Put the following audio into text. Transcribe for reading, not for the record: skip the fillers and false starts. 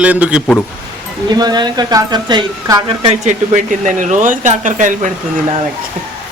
ఎందుకు ఇప్పుడు? ఈమె కనుక కాకరకాయ చెట్టు పెట్టిందని రోజు కాకరకాయలు పెడుతుంది నాన్నకి.